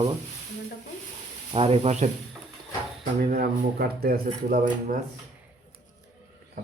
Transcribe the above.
আর এ পাশে তামিমের আম্মু কাটতে আছে তুলাবাইন মাছ।